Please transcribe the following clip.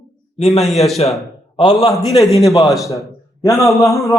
limen yeşâ. Allah dilediğini bağışlar. Yani Allah'ın